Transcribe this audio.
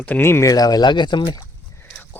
તો નહીં મેળ આવે લાગે તમને.